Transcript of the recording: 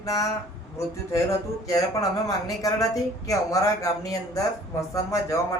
ના મૃત્યુ થયેલ હતું ત્યારે પણ અમે માંગણી કરેલ હતી કે અમારા ગામની અંદર સ્મશાનમાં જવા માટે.